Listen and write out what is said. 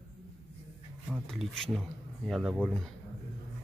Отлично, я доволен.